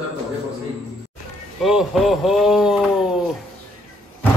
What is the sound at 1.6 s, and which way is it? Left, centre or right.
A man's voice, centre.